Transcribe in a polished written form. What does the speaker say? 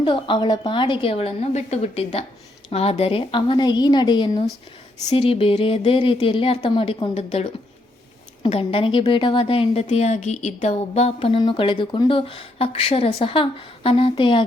ಅವಳ ಪಾಡಿಗೆ ಅವಳನ್ನು ಬಿಟ್ಟು ಬಿಟ್ಟಿದ್ದ. ಆದರೆ ಅವನ ಈ ನಡೆಯನ್ನು ಸಿರಿ ಬೇರೆಯದೇ ರೀತಿಯಲ್ಲಿ ಅರ್ಥ ಮಾಡಿಕೊಂಡಿದ್ದಳು. ಗಂಡನಿಗೆ ಬೇಡವಾದ ಹೆಂಡತಿಯಾಗಿ ಇದ್ದ ಒಬ್ಬ ಅಪ್ಪನನ್ನು ಕಳೆದುಕೊಂಡು ಅಕ್ಷರಶಃ ಅನಾಥೆಯಾಗಿ.